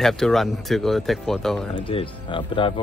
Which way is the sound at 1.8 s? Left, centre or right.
Centre.